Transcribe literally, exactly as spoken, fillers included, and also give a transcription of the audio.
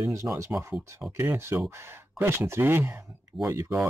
Not as muffled. Okay, so question three, what you've got.